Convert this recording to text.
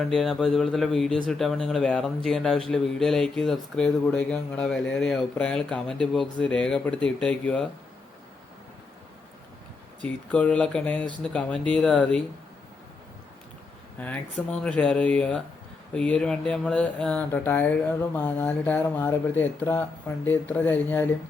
വണ്ടിയാണ്. അപ്പോൾ ഇതുപോലത്തെ വീഡിയോസ് കിട്ടാൻ വേണ്ടി നിങ്ങൾ വേറെ ഒന്നും ചെയ്യേണ്ട ആവശ്യമില്ല. വീഡിയോ ലൈക്ക് ചെയ്ത് സബ്സ്ക്രൈബ് ചെയ്ത് കൂടെയൊക്കെ നിങ്ങളുടെ വിലയേറിയ അഭിപ്രായങ്ങൾ കമൻറ്റ് ബോക്സ് രേഖപ്പെടുത്തി ഇട്ടേക്കുക. ചീറ്റ് കോഡുകളൊക്കെ ഉണ്ടെങ്കിൽ വെച്ചിട്ട് കമൻറ്റ് ചെയ്താൽ മതി. മാക്സിമം ഒന്ന് ഷെയർ ചെയ്യുക. അപ്പോൾ ഈ ഒരു വണ്ടി നമ്മൾ ടയർ 4 ടയർ മാറിയപ്പോഴത്തേക്ക് എത്ര വണ്ടി എത്ര ചരിഞ്ഞാലും.